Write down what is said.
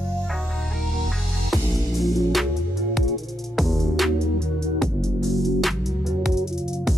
(no speech)